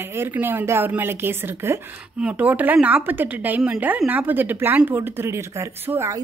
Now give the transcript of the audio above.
ஏற்கனவே வந்து அவர் மேலே கேஸ் இருக்குது. டோட்டலாக 48 டைமண்டை 48 பிளான் போட்டு திருடி இருக்கார். ஸோ.